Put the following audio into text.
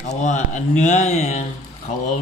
เขาว่าอันเนื้อเนี่ยเขาเอา